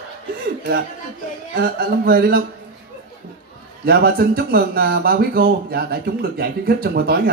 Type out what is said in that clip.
Dạ. Lâm về đi Lâm. Dạ và xin chúc mừng ba quý cô dạ đã trúng được giải khuyến khích trong buổi tối ngày.